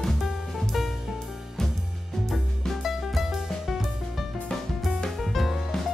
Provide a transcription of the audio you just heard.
(no speech)